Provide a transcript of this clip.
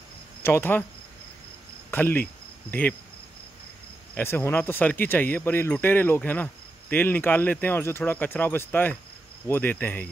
चौथा, खल्ली, ढेप। ऐसे होना तो सरकी चाहिए, पर ये लुटेरे लोग हैं ना, तेल निकाल लेते हैं और जो थोड़ा कचरा बचता है वो देते हैं।